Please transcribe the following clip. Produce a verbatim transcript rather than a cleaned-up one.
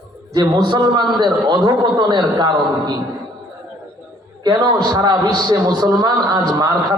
যে মুসলমানদের অধপতনের কারণ কি, কেন সারা বিশ্বে মুসলমান আজ মার।